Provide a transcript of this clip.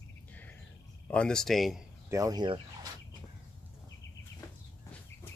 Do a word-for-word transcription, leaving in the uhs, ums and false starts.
On the stain down here.